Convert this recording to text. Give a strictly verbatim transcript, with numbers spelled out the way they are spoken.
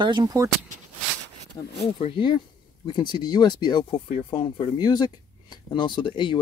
Charging port, and over here we can see the U S B output for your phone for the music, and also the A U